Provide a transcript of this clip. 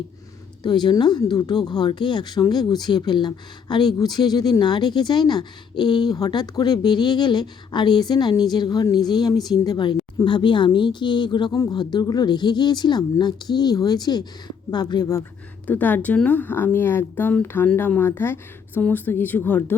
তো ওই জন্য দুটো ঘরকেই একসঙ্গে গুছিয়ে ফেললাম। আর এই গুছিয়ে যদি না রেখে যাই না, এই হঠাৎ করে বেরিয়ে গেলে আর এসে না নিজের ঘর নিজেই আমি চিনতে পারি না। ভাবি আমি কি এই রকম ঘরদোরগুলো রেখে গিয়েছিলাম না কি হয়েছে, বাপরে বাপ। তো তার জন্য আমি একদম ঠান্ডা মাথায় সমস্ত কিছু ঘরদোর।